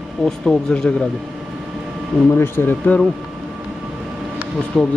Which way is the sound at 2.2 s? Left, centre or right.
Left.